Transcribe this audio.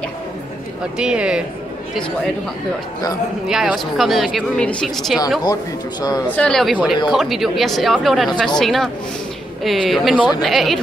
Og det tror jeg, du har hørt. Ja. Jeg er også kommet igennem medicinsk tjek nu. Kort video, så laver vi hurtigt. Kort video. Jeg uploader det først senere. Men Morten er.